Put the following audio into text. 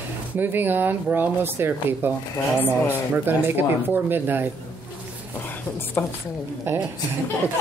Moving on, we're almost there, people. Almost. We're going to make it before midnight. Stop saying that.